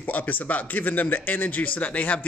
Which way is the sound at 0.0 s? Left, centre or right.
Left.